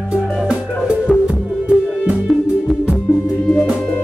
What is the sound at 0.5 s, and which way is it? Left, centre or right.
Music, centre.